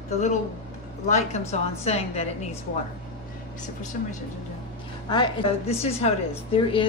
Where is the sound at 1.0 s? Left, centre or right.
Left.